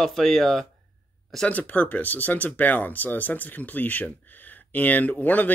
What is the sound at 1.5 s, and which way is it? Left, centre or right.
Speech, left.